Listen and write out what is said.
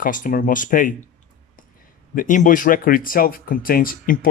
Customer must pay. The invoice record itself contains